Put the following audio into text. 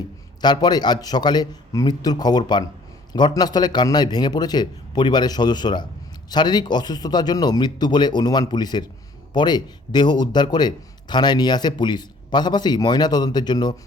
তারপরে আজ সকালে মৃত্যুর খবর পান। ঘটনাস্থলে কান্নায় ভেঙে পড়েছে পরিবারের সদস্যরা। শারীরিক অসুস্থতার জন্য মৃত্যু বলে অনুমান পুলিশের। পরে দেহ উদ্ধার করে থানায় নিয়ে আসে পুলিশ। পাশাপাশি ময়না তদন্তের জন্য।